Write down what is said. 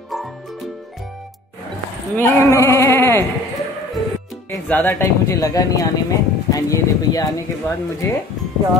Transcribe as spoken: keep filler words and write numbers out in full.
ज़्यादा टाइम मुझे लगा नहीं आने में। एंड ये देखो, ये आने के बाद मुझे क्या।